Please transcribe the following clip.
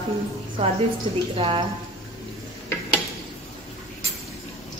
स्वादिष्ट दिख रहा है।